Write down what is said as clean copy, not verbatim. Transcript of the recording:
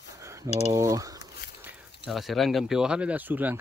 نو دغسې رنګ هم پرې وهلی، دا سور رنګ.